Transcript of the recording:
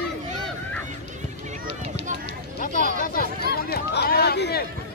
Datang, datang. Dia. Lagi.